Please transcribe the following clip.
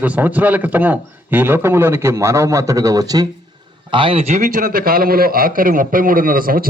సంవత్సరాల క్రితము ఈ లోకములోనికి మానవమాత్రుడిగా వచ్చి ఆయన జీవించినంత కాలములో ఆఖరి 33.5 సంవత్సరాలు.